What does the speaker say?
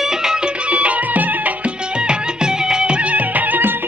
(no speech)